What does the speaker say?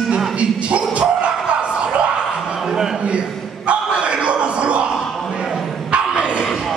The feet. Uthola kubazalwane. Hallelujah. Amen, wabazalwane. Amen.